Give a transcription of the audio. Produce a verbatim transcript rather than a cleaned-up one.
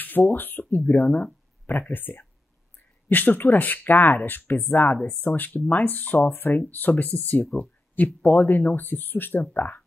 Esforço e grana para crescer. Estruturas caras, pesadas, são as que mais sofrem sob esse ciclo e podem não se sustentar.